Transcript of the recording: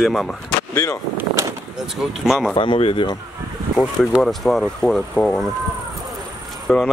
Je mama? Dino! Let's go to Mama, ajmo vidjeti vam. Postoji gora stvar od hodat po ovome. Bila.